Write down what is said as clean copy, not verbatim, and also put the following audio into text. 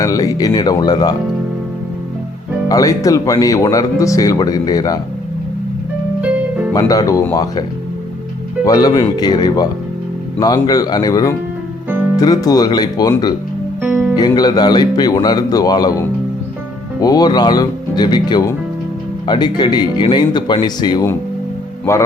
மனநிலை என்னிடம் உள்ளதா? அழைத்தல் பணியை உணர்ந்து செயல்படுகின்றேனா? மன்றாடுவோமாக. வல்லமை மிக்க இறைவா, நாங்கள் அனைவரும் திருத்தூதர்களைப் போன்று எங்களது அழைப்பை உணர்ந்து வாழவும், ஒவ்வொரு நாளும் ஜெபிக்கவும், அடிக்கடி இணைந்து பணி செய்யவும்.